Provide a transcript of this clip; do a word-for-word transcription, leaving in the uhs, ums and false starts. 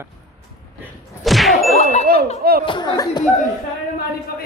Oh, oh, oh! Ito si D J. Sana naman.